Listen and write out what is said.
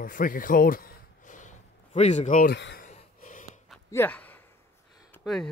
Freaking cold. Freezing cold. Yeah.